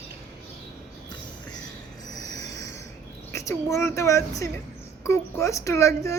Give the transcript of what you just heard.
কিছু বলতে পারছি না, খুব কষ্ট লাগছে।